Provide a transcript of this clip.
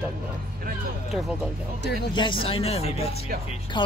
Dugdale. Derville Dugdale. Yes, I know, but.